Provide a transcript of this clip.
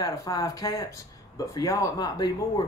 Out of 5 caps, but for y'all it might be more.